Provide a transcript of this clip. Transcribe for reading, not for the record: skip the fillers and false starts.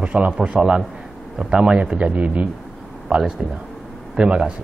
Persoalan-persoalan terutama yang terjadi di Palestina. Terima kasih.